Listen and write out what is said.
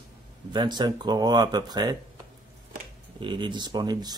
25 € à peu près. Et il est disponible.